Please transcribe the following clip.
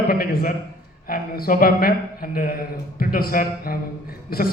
பண்ணீங்க sir. And Shobha ma'am and Britto sir, Mrs.